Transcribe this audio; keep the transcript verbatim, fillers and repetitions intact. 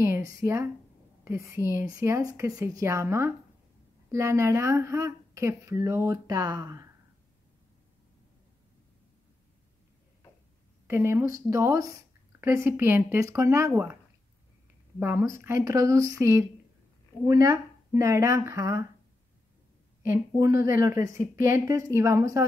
Ciencia de ciencias que se llama La naranja que flota. Tenemos dos recipientes con agua. Vamos a introducir una naranja en uno de los recipientes y vamos a